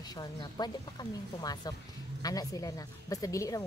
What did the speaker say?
Na pwede pa kaming pumasok. Ana sila na basta dili ra.